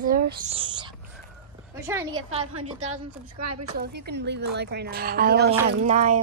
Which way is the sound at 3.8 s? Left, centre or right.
Right.